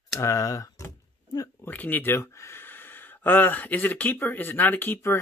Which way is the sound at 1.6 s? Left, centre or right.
Left.